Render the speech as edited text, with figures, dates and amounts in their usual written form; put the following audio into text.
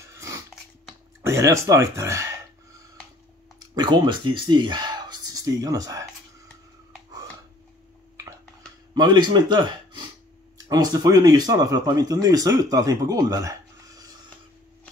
Det är rätt starkt där. Det kommer stigande så här. Man vill liksom inte... Man måste få ju nysarna för att man vill inte nysa ut allting på golvet eller?